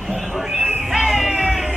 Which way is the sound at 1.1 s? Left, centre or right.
Centre.